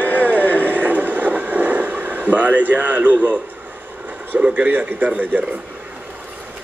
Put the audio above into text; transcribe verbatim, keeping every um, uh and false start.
Vale ya, Lugo. Solo quería quitarle hierro.